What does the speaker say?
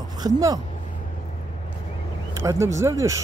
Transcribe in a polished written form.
في خدمة. عندنا بزاف ديال.